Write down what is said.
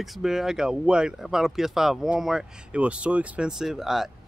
Man, I got whacked. I bought a PS5 at Walmart. It was so expensive. I